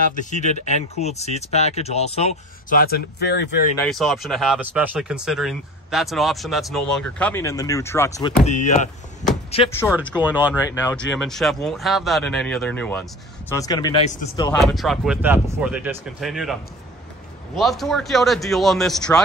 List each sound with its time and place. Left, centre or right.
0.0 s speech: left
3.7 s speech: centre
8.4 s speech: left
9.9 s speech: centre
10.6 s speech: centre
14.6 s speech: centre
17.6 s speech: centre